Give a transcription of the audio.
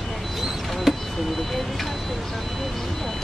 Seguro.